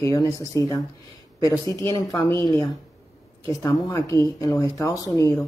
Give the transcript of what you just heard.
Que ellos necesitan. Pero sí tienen familia que estamos aquí en los Estados Unidos.